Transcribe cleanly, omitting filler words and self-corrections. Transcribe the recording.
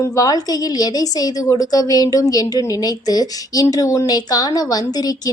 வாழ்க்கையில் எதை செய்து கொடுக்க வேண்டும் என்று நினைத்து இன்று உன்னை காண வந்திருக்கின்றேன்.